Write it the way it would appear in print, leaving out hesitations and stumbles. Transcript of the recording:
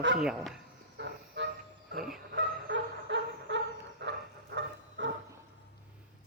เขียว โอเค